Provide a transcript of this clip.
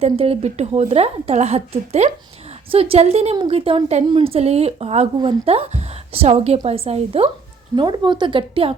ಅಂತೇಳಿ ಬಿಟ್ಟು ಹೋದ್ರೆ ತಳ ಹತ್ತುತ್ತೆ. ಸೊ ಜಲ್ದಿನೇ ಮುಗೀತೆ, ಒಂದು 10 ಮಿನಿಟ್ಸಲ್ಲಿ ಆಗುವಂಥ ಶಾವಿಗೆ ಪಾಯಸ ಇದು. ನೋಡ್ಬೋದು, ಗಟ್ಟಿ.